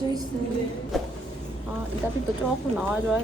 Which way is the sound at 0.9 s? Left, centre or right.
Centre.